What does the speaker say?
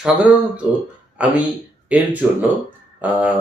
সাধারণত আমি এর জন্য